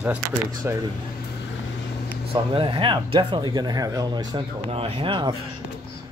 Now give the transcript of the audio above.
That's pretty exciting. So I'm definitely gonna have Illinois Central. Now I have